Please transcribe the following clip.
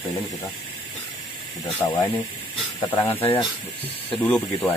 Film kita sudah tahu. Nah, ini keterangan saya sedulu begitu aja.